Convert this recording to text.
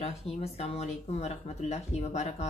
अस्सलामु अलैकुम वरहमतुल्लाहि वबरकातुहू।